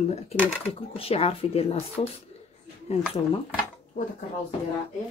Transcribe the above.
كما قلت لكم كلشي عارف يدير la sauce. هانتوما وداك الروز اللي رائع.